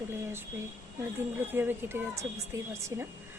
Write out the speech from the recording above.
চলে আসবে, মানে দিনগুলো কীভাবে কেটে যাচ্ছে বুঝতেই পারছি না।